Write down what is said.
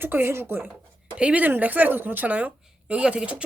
촉촉하게 해줄 거예요. 베이비들은 렉사에서 그렇잖아요. 여기가 되게 촉촉.